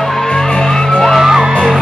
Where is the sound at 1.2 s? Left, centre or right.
Centre.